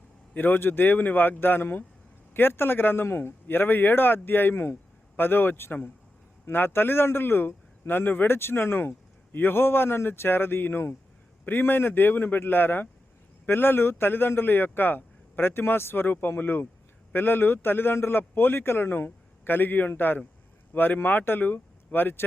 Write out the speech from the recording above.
ఈరోజు దేవుని వాగ్దానము కీర్తన గ్రంథము 27వ అధ్యాయము 10వ వచనము. నా తల్లిదండ్రులు నన్ను విడచినను యెహోవా నన్ను చేరదీయును. ప్రియమైన దేవుని బిడ్డలారా, పిల్లలు తల్లిదండ్రుల యొక్క ప్రతిమా స్వరూపములు. పిల్లలు తల్లిదండ్రుల పోలికలను కలిగి ఉంటారు. వారి మాటలు, వారి